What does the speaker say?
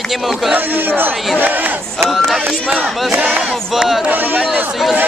Піднімемо економіку України. Також ми вступимо в торговельний союз.